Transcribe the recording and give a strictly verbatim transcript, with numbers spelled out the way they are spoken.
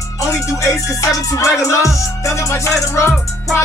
Only do eights, cause seven too regular. Done got my cheddar up.